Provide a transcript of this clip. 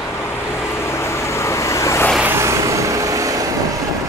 (no speech)